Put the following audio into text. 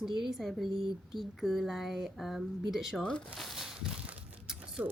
Sendiri saya beli tiga helai beaded shawl. So.